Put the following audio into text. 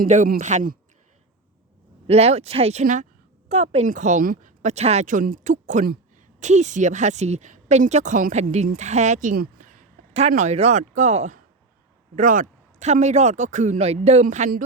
เดิมพัน แล้วชัยชนะก็เป็นของประชาชนทุกคนที่เสียภาษีเป็นเจ้าของแผ่นดินแท้จริง ถ้าหน่อยรอดก็ รอด ถ้าไม่รอดก็คือหน่อยเดิมพันด้วย